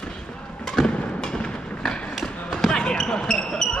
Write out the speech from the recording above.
哎呀！